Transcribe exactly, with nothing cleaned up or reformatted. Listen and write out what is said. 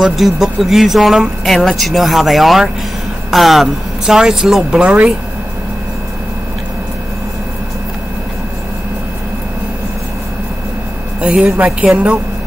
We'll do book reviews on them and let you know how they are. Um, sorry it's a little blurry. But here's my Kindle.